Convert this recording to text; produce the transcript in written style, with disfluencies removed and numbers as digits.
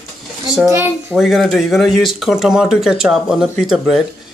So what are you gonna do? You're gonna use tomato ketchup on the pita bread.